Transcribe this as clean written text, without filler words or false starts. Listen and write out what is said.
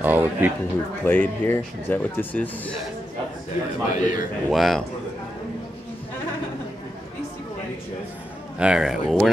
All the people who've played here? Is that what this is? Wow. All right, well, we're